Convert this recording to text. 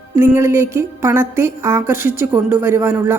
നിങ്ങളിലേക്ക് പണത്തെ ആകർഷിച്ചു കൊണ്ടുവരുവാനുള്ള